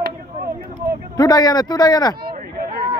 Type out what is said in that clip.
To Diana, to Diana.